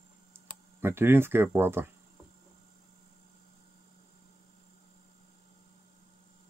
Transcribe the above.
Материнская плата.